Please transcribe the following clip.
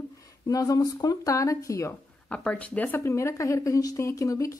E nós vamos contar aqui, ó, a partir dessa primeira carreira que a gente tem aqui no biquinho.